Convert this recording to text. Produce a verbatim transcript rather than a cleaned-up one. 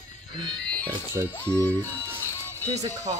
That's so cute. There's a car.